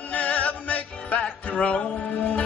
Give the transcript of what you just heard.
Never make it back to Rome.